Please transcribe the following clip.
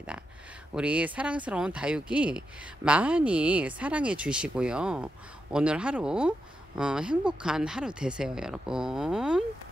우리 사랑스러운 다육이 많이 사랑해 주시고요. 오늘 하루 행복한 하루 되세요, 여러분.